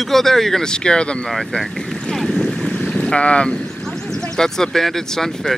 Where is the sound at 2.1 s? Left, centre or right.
Centre.